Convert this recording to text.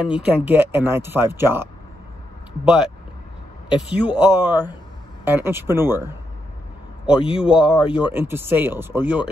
You can get a 9-to-5 job. But if you are an entrepreneur, or you're into sales, or you're